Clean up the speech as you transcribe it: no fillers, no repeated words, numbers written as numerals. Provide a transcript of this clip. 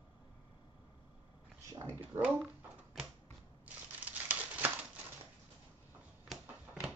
Johnny Gaudreau.